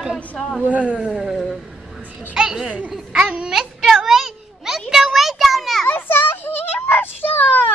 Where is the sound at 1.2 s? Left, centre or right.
Centre.